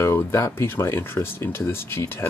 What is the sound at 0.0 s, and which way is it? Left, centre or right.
Speech, left.